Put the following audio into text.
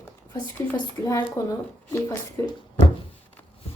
Fasikül fasikül her konu bir fasikül.